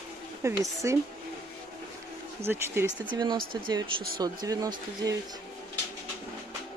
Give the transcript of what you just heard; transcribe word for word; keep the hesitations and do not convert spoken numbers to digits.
Весы за четыреста девяносто девять, шестьсот девяносто девять.